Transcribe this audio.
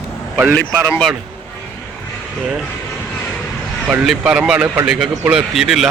പള്ളിപ്പറമ്പാണ്. പള്ളിപ്പറമ്പാണ്. പള്ളിക്കൊക്കെ ഇപ്പോൾ എത്തിയിട്ടില്ല.